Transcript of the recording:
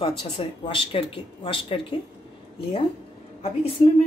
अच्छा से वॉश करके लिया। अभी इसमें मैं।